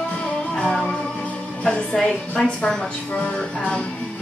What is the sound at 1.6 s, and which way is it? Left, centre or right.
Music, left.